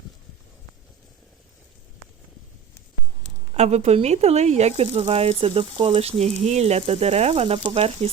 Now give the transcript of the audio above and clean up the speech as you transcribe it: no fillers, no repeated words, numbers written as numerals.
А ви помітили, як відбиваються довколишні гілля та дерева на поверхні?